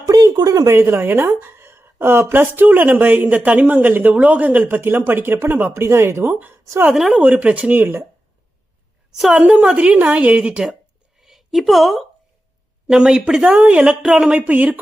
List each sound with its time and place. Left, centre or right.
0.7 s speech: right
1.0 s a woman's voice: right
5.7 s speech: right
6.9 s speech: centre
7.2 s a woman's voice: right
7.7 s a woman's voice: right
9.4 s a woman's voice: right
11.2 s a woman's voice: centre
12.9 s a woman's voice: centre
14.3 s a woman's voice: right